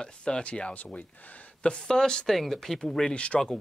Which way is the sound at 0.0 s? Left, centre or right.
Left.